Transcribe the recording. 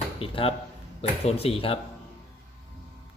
ปิดครับ เปิดโซน 4 ครับ